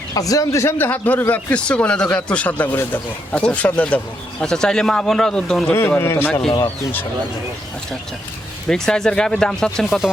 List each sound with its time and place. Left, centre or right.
0.1 s speech: left
0.9 s speech: left; by 5.6 s centre
5.6 s speech: left
8.7 s speech: centre